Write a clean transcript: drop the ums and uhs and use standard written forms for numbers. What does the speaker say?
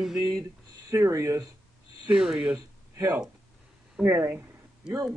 Need serious, serious help. Really? You're